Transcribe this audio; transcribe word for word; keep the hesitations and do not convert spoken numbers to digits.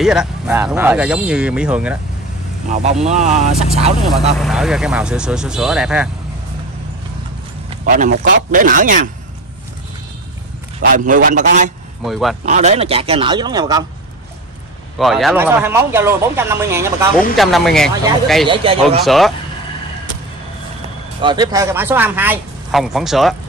Rồi đó. nở À, đúng rồi. Ra giống như mỹ hường rồi đó. Màu bông nó sắc sảo lắm nha bà con. Nở ra cái màu sữa sữa sữa sữa đẹp ha. Con này một cốt để nở nha. Rồi mười quanh bà con ơi. mười quanh. Nó để nó chạc ra nở lắm nha bà con. Rồi, rồi giá luôn là hai món giao lưu bốn trăm năm mươi ngàn nha bà con. bốn trăm năm mươi ngàn một cây hường sữa. Rồi tiếp theo cái mã số hai mươi hai. Hồng phấn sữa.